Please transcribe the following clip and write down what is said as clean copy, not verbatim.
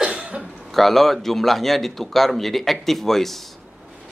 Kalau jumlahnya ditukar menjadi active voice.